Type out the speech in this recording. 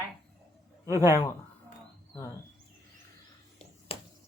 ไม่แพงหรอก